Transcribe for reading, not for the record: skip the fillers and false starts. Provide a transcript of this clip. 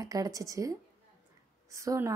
கிடச்சிச்சு. ஸோ நான்.